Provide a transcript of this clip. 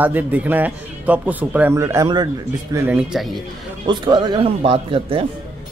देर देखना है तो आपको super AMOLED display लेनी चाहिए। उसके बाद अगर हम बात करते हैं।